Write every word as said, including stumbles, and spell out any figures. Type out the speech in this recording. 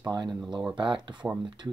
Spine and the lower back to form the two.